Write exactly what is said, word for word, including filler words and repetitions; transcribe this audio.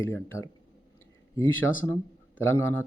అంటారు. ఈ శాసనం తెలంగాణ.